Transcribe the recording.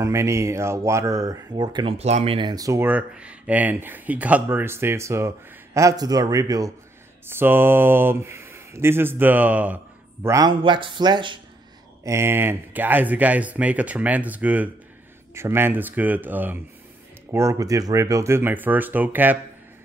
Many water working on plumbing and sewer, and it got very stiff, so I have to do a rebuild. So this is the brown Waxflash, and guys, you guys make a tremendous good work with this rebuild. This is my first toe cap.